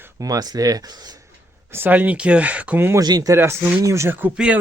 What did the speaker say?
В маслі. Сальники, кому може інтересно, мені вже купили.